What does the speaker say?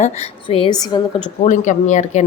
So AC வந்து கொஞ்சம் cooling கம்மியாக இருக்குது.